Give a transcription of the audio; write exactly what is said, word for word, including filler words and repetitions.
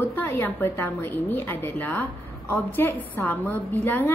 Kotak yang pertama ini adalah objek sama bilangan.